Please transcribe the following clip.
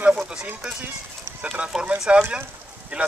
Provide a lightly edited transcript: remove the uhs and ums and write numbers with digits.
La fotosíntesis se transforma en savia y la